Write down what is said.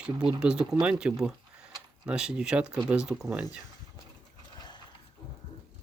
Будуть без документів, бо наші дівчатка без документів.